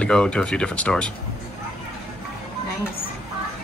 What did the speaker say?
Go to a few different stores. Nice.